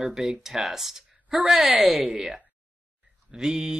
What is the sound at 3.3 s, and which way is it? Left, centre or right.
Speech, centre.